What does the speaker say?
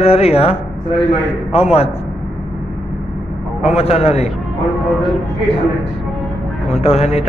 Salary, ah? Salary mine. How much? How much salary? 1,800. 1,800.